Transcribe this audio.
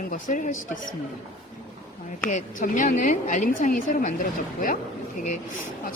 것을 할 수도 있습니다. 이렇게 전면은 알림창이 새로 만들어졌고요. 되게